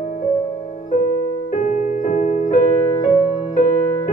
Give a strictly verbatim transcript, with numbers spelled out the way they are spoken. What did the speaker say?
(no speech)